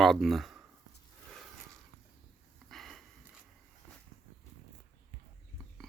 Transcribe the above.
Ładne.